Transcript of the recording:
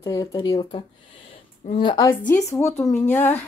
Тарелка. А здесь вот у меня